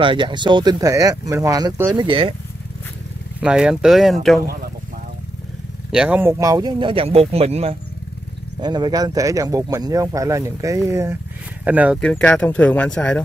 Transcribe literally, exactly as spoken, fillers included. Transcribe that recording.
Là dạng xô tinh thể, mình hòa nước tưới nó dễ. Này anh tưới anh cho. Dạ không một màu chứ, nó dạng bột mịn mà. Đây là pê ca tinh thể dạng bột mịn chứ không phải là những cái en ca thông thường mà anh xài đâu.